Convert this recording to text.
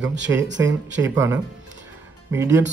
ഇതും സെയിം ഷേപ്പാണ്. മീഡിയം.